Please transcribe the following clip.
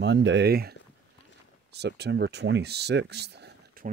Monday, September 26th,